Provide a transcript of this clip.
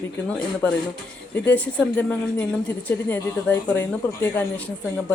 എന്ന് പറയുന്നു. വിദേശ സംരംഭങ്ങളിൽ നിന്നും തിരിച്ചടി നേരിട്ടതായി പറയുന്നു. പ്രത്യേക അന്വേഷണ സംഘം.